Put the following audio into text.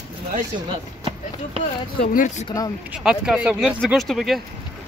12 у нас. Се абонирайте за канала ми. А така, се абонирайте за Гошето БГ.